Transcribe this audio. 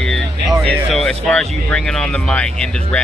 Oh, yeah. And so as far as you bringing on the mic and just rapping.